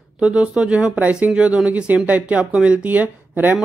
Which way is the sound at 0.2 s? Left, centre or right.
Centre.